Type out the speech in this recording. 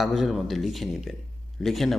কাগজের মধ্যে লিখে নেবেন। লিখে নেওয়ার।